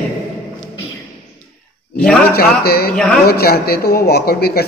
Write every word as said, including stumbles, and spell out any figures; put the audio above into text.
यहाँ वो चाहते यहाँ वो चाहते तो वो वॉकआउट भी कर।